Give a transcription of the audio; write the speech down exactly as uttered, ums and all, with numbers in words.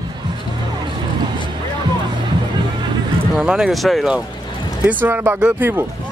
My nigga straight though. He's surrounded by good people.